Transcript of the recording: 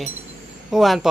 เมื่อวาน